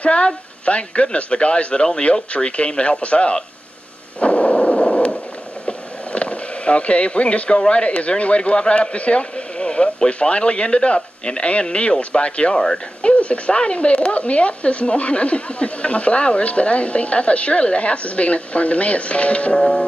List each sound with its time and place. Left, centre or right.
0.0 s a man's voice: left
4.2 s a sound: left
5.7 s speech: left
19.5 s music: centre